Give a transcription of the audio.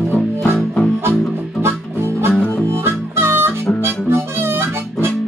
(no speech)